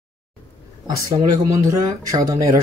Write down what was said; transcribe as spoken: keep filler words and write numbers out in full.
আসসালামু আলাইকুম বন্ধুরা, স্বাগতম।